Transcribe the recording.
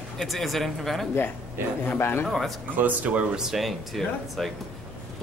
Is it in Havana? Yeah, in Havana. Oh, that's neat. Close to where we're staying too. Really? It's like.